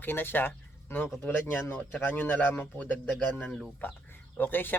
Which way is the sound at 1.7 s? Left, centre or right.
Centre.